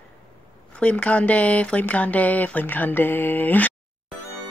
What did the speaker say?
FlameCon Day, FlameCon Day, FlameCon Day.